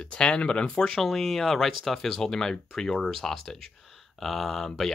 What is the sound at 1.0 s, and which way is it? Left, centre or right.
Speech, centre.